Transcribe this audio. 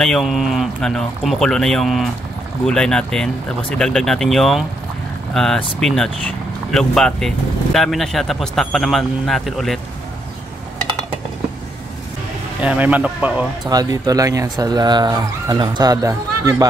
Yung ano, kumukulo na yung gulay natin. Tapos idagdag natin yung spinach, alugbati. Dami na siya, tapos takpan naman natin ulit. Yan, may manok pa oh. Saka dito lang yan sa ano, sada, yung.